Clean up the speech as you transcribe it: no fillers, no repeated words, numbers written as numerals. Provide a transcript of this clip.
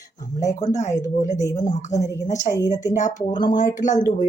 നമ്മളെ കൊണ്ടായതുപോലെ ദൈവം നമുക്ക് തന്നിരിക്കുന്ന ശരീരത്തിന്റെ ആ പൂർണ്ണമായിട്ടുള്ള അതിന്റെ ഉപയോഗം.